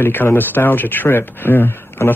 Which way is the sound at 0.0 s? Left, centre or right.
Left.